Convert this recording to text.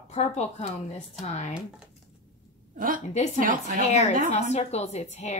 Purple comb this time. And this time it's hair. It's not circles, it's hair.